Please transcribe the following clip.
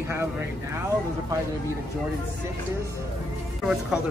We have right now, those are probably going to be the Jordan 6s. What's called the